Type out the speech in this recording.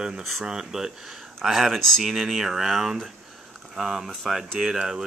In the front, but I haven't seen any around. If I did, I would.